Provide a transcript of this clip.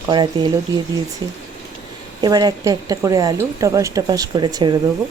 কড়াই তেলও দিয়ে দিয়েছি। এবার একটা একটা করে আলু টপাস টপাস করে ছেড়ে দেবো।